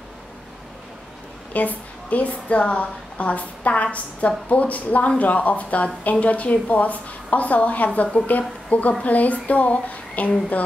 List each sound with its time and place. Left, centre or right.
1.5 s a woman's voice: left